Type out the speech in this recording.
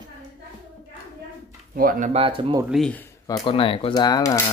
Ngọn là 3.1 ly và con này có giá là